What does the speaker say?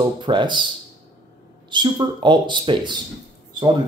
Press Super Alt Space. So I'll do